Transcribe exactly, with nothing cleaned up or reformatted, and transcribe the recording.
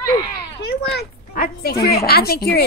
Who wants? I think you're. I think you're.